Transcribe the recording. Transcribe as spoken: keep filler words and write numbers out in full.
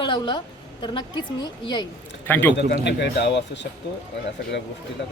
कळवलं तर नक्कीच मी येईल. Thank you. विरोधकांचा काही डाव असू शकतो ह्या सगळ्या गोष्टीला.